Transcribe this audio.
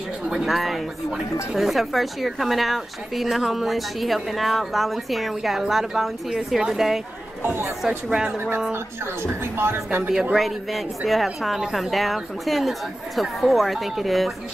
Nice. So this is her first year coming out. She feeding the homeless. She helping out, volunteering. We got a lot of volunteers here today. Search around the room. It's going to be a great event. You still have time to come down from 10 to 4, I think it is.